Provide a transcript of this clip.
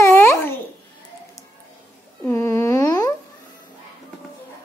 है?